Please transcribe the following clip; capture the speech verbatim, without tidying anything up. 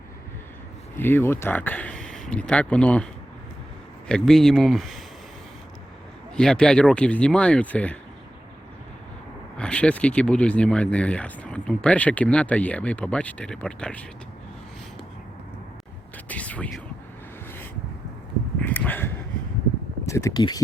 І отак. І так воно, як мінімум, я п'ять років знімаю це, а ще скільки буду знімати, не ясно. От, ну, перша кімната є, ви побачите репортаж звідти. Та ти свою. Це такий вхід.